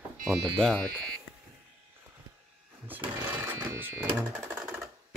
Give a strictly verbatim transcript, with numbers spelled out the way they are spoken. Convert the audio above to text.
On the back, let's see if I can turn this around.